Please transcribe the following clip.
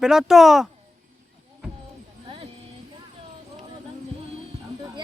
Pem loj rog.